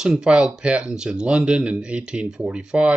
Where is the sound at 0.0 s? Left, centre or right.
Centre.